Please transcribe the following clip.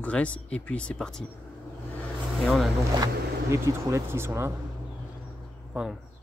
Graisse et puis c'est parti. Et on a donc les petites roulettes qui sont là. Pardon.